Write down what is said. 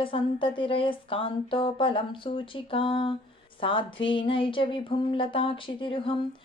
सन्ततिरयस्कान्तोपलं सूचिका। Sadhvi नैज विभुं लताक्षितिरुहं।